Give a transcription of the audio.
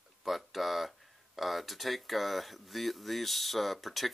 But to take these particular